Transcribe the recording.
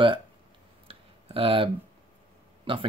But nothing.